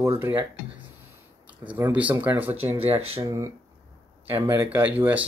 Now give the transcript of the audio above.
World react? There's going to be some kind of a chain reaction. America, US.